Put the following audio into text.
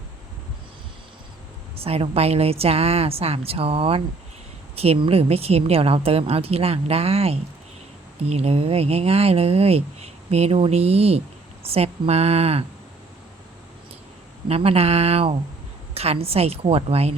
ใส่ลงไปเลยจ้า3ช้อน เค็มหรือไม่เค็มเดี๋ยวเราเติมเอาทีหลังได้ นี่เลยง่ายๆเลย เมนูนี้แซ่บมาก น้ำมะนาว คั้นใส่ขวดไว้